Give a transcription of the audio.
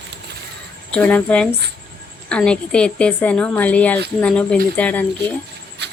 చూడండి ఫ్రెండ్స్, అనేకైతే ఎత్తేసాను. మళ్ళీ వెళ్తున్నాను బిందె తేయడానికి.